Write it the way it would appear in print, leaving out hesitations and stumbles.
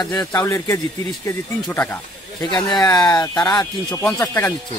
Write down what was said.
যে চাউলের KG 30 KG 300 টাকা, সেখানে তারা 350 টাকা নিচ্ছে।